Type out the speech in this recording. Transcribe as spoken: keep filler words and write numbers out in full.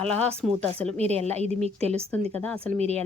చాలా స్మూత్ అసలు. మీరు ఎలా ఇది మీకు తెలుస్తుంది కదా అసలు మీరు.